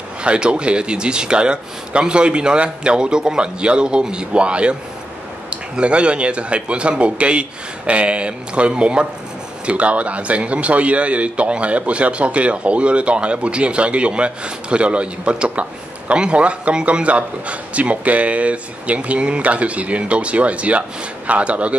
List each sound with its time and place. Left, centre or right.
0.2 s a man's voice: right